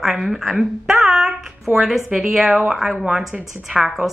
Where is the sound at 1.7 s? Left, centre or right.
Centre.